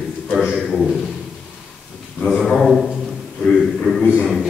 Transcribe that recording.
В першій хвилині. На загал при приблизному.